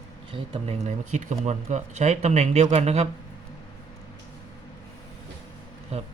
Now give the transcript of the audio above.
ใช้ตำแหน่งไหนมาคิดคำนวณก็ใช้ตำแหน่งเดียวกันนะครับ ครับ